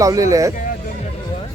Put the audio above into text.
लावलेले आहेत.